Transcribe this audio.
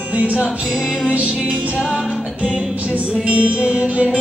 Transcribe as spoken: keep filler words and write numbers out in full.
သေချာဖြေရရှိထားအသင်ဖြစ်စေခြင်းနဲ့။